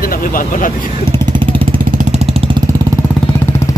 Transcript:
Tak boleh bahan.